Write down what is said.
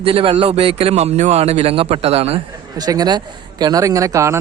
ഇതിൽ വെള്ളം ഉപയോഗിക്കൽ മംനുവാണ്, വിലങ്ങപ്പെട്ടതാണ്. പക്ഷെ ഇങ്ങനെ കിണർ ഇങ്ങനെ കാണാൻ